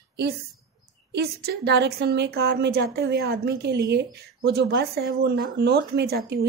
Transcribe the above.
इस east direction में car में जाते हुए आदमी के लिए वो जो बस है वो नॉर्थ में जाती हुई।